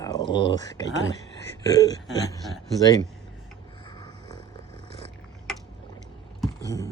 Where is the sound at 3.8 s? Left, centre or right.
Centre.